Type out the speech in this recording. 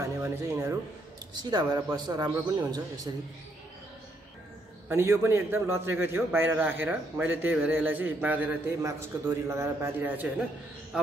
हान्यो भने चाहिँ यिनीहरू सिधा भएर बस्छ, राम्रो पनि हुन्छ यसरी। अनि यो पनि एकदम लत्रेको थियो बाहिर राखेर, मैले त्यही भएर यसलाई चाहिँ बाँधेर त्यही मास्कको डोरी लगाएर बाँधिरहेको छु हैन।